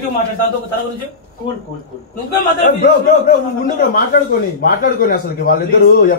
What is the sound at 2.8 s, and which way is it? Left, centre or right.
A man's voice, left.